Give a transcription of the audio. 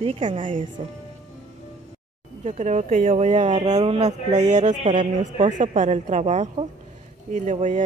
Dedican a eso. Yo creo que yo voy a agarrar unas playeras para mi esposo para el trabajo y le voy a